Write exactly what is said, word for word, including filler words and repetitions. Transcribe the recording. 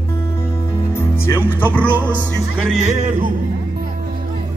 Тем, кто, бросив карьеру.